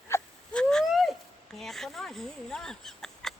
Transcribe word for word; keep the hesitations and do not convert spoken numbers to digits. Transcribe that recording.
อุ้ยแหกคนน้อยหีนี่เนาะ